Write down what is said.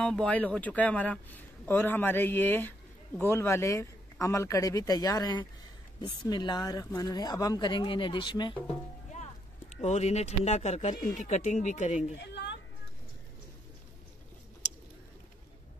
Boil हो चुका है हमारा और हमारे ये गोल वाले अमल कड़े भी तैयार हैं। बिस्मिल्लाहिर्रहमानिर्रहीम। अब हम करेंगे इन्हें डिश में और इन्हें ठंडा कर कर इनकी कटिंग भी करेंगे।